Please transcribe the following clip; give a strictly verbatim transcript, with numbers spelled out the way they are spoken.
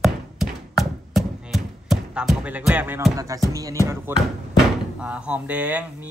นี่ตำเข้าไปแรกๆเลยเนาะแล้วก็จะมีอันนี้เนาะทุกคน อ่าหอมแดงมี